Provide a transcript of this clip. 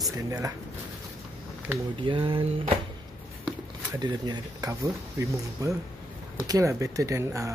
Standard lah. Kemudian ada dia punya cover removable. Okay lah, better than.